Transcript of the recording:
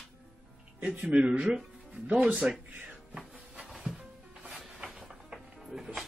Et tu mets le jeu dans le sac.